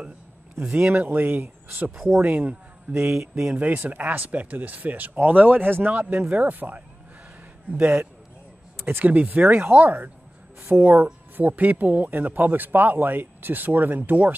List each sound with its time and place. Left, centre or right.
0.6 s speech: right
0.9 s speech: right
3.1 s speech: centre
3.5 s speech: right
8.7 s a sound: right
9.0 s speech: right